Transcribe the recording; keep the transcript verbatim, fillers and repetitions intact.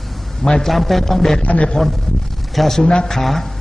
ไม่จำเป็นต้องเด็กท่านให้พ้น แค่สุนัขขา